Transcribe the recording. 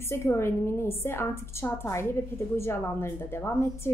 Yüksek öğrenimini ise antik çağ tarihi ve pedagoji alanlarında devam ettirdi.